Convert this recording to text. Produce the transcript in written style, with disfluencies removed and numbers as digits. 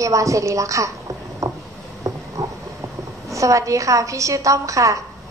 ยาบาลเสรีรักษ์ค่ะ สวัสดีค่ะ พี่ชื่อต้อมค่ะ